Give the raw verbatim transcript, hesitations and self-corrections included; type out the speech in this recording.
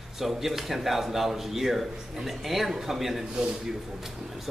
So give us ten thousand dollars a year and, and come in and build a beautiful room. And so.